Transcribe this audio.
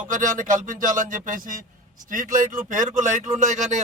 సౌకర్యాన్ని కల్పించాలని చెప్పేసి స్ట్రీట్ లైట్లు పేరుకు లైట్లు ఉన్నాయి కానీ.